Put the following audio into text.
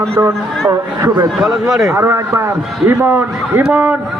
অভিনন্দন ও শুভেচ্ছা। কলেজ মাঠে। আরো একবার ইমন, ইমন।